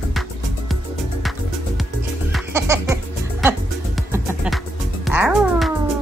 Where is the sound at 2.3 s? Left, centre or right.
Centre.